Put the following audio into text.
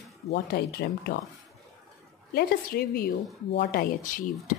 what I dreamt of. Let us review what I achieved.